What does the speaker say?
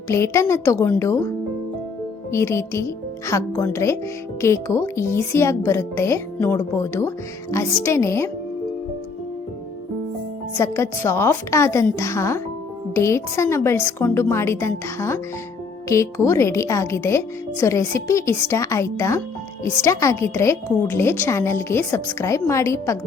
ಪ್ಲೇಟನ್ನು ತಗೊಂಡು ಈ ರೀತಿ ಹಾಕ್ಕೊಂಡ್ರೆ ಕೇಕು ಈಸಿಯಾಗಿ ಬರುತ್ತೆ, ನೋಡ್ಬೋದು. ಅಷ್ಟೇ, ಸಖತ್ ಸಾಫ್ಟ್ ಆದಂತಹ ಡೇಟ್ಸನ್ನು ಬಳಸ್ಕೊಂಡು ಮಾಡಿದಂತಹ ಕೇಕು ರೆಡಿ ಆಗಿದೆ. ಸೊ ರೆಸಿಪಿ ಇಷ್ಟ ಆಯಿತಾ? ಇಷ್ಟ ಆಗಿದ್ರೆ ಕೂಡಲೇ ಚಾನಲ್ಗೆ ಸಬ್ಸ್ಕ್ರೈಬ್ ಮಾಡಿ.